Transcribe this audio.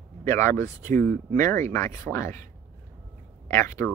That I was to marry my ex-wife after